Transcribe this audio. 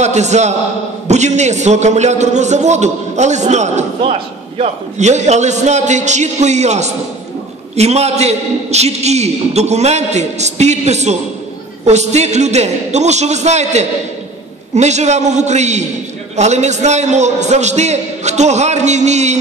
За будівництво акумуляторного заводу, але знати чітко і ясно, і мати чіткі документи з підписом ось тих людей. Тому що, ви знаєте, ми живемо в Україні, але ми знаємо завжди, хто гарні вміє.